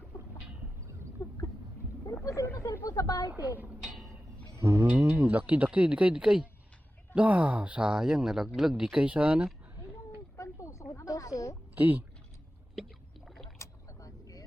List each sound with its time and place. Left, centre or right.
1.2 s a sound: left
2.2 s a woman's voice: left
3.2 s a woman's voice: right
4.5 s music: right
5.0 s speech: right; by 6.5 s centre
7.1 s speech: right
10.3 s a sound: left
10.9 s speech: left
11.7 s speech: right
13.2 s boat: centre
13.6 s vehicle: left